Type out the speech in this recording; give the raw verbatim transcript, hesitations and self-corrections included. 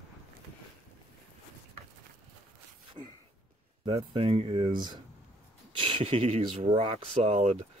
That thing is, jeez, rock solid.